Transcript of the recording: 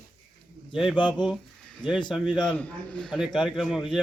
జై బాపు, జై సంవిధాన్ అనే కార్యక్రమం విజయ.